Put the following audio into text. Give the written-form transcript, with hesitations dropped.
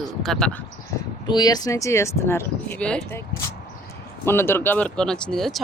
కథ 2 ఇయర్స్ నుంచి చేస్తున్నారు. ఇవే మొన్న దుర్గా పెరుక్కొని వచ్చింది కదా.